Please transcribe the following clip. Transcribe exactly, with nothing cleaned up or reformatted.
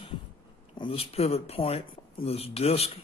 On this pivot point, on this disc.